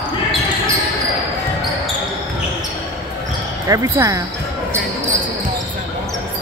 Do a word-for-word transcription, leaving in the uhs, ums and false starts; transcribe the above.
Every time. You can't do nothing to them all the time.